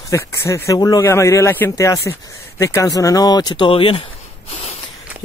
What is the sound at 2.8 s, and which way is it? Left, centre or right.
Speech, left.